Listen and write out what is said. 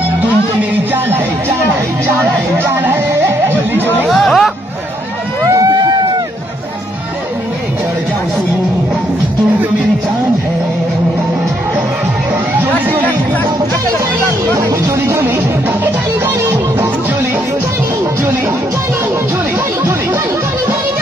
तुम तो मेरी जान है, जान है, जान है, जान है। जुली जुली चढ़ जाऊं सूली, तुम तो मेरी जान है। जुली जुली जुली जुली जुली जुली जुली जुली।